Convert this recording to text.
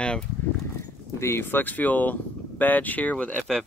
Have the Flex Fuel badge here with FF.